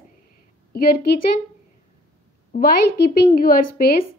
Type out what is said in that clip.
your kitchen while keeping your space.